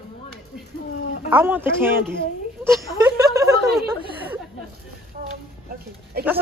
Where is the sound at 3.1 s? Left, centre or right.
Centre.